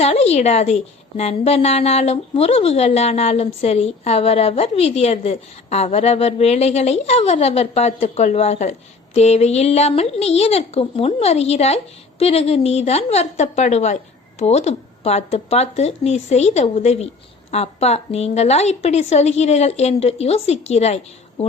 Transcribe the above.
தலையிடாதே. நண்பனானாலும் உறவுகளானாலும் சரி, அவரவர் விதி அது. அவரவர் வேலைகளை அவரவர் பார்த்து கொள்வார்கள். தேவையில்லாமல் நீ எதற்கும் முன் வருகிறாய், பிறகு நீதான் வருத்தப்படுவாய். போதும், பார்த்து பார்த்து நீ செய்த உதவி. அப்பா, நீங்களா இப்படி சொல்கிறீர்கள் என்று யோசிக்கிறாய்.